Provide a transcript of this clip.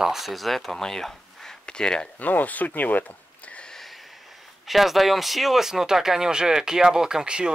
Из-за этого мы ее потеряли. Но суть не в этом. Сейчас даем силос, но так они уже к яблокам, к силосу.